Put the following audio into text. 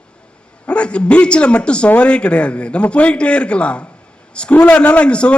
ஆனால் பீச்சில் மட்டும் சுவரே கிடையாது, நம்ம போய்கிட்டே இருக்கலாம். ஸ்கூலாக இருந்தாலும் அங்கே சுவர்.